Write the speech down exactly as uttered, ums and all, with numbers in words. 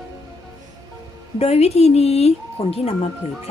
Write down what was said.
โดยวิธีนี้คนที่นำมาเผยแพ